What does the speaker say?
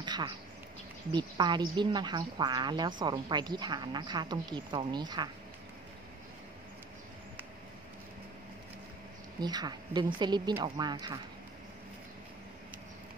ค่ะ บิดปลายริบบิ้นมาทางขวาแล้วสอดลงไปที่ฐานนะคะ ตรงกลีบดอกนี้ค่ะ นี่ค่ะ ดึงเส้นริบบิ้นออกมาค่ะ